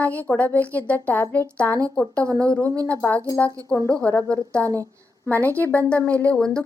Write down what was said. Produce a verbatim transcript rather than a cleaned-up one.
ಕೊಡಬೇಕಿದ್ದ tablet ತಾನೇ ಕೊಟ್ಟವನು ರೂಮಿನ ಬಾಗಿಲಾಕಿಕೊಂಡು ಹೊರಬರುತ್ತಾನೆ. ಮನೆಗೆ ಬಂದ ಮೇಲೆ ಒಂದು.